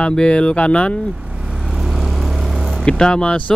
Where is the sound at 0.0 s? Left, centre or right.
Centre.